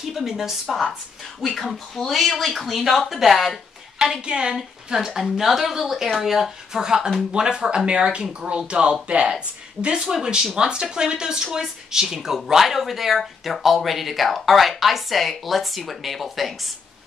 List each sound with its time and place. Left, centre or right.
0.0 s a woman's voice: centre
4.2 s speech: right
4.9 s a woman's voice: centre
6.8 s a woman's voice: centre